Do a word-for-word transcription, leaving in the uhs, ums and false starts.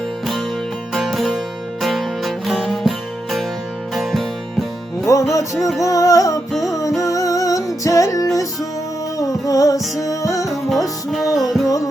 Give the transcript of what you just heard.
Kanatlı kapının telli sunası mosmor.